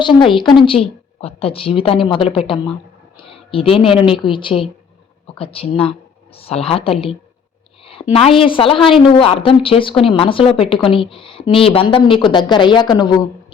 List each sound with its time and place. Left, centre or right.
0.0 s speech: centre
8.1 s speech: left